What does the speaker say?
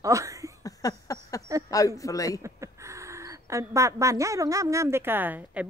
Hopefully. อันบ้านยายเรางามๆเด้อค่ะไอ้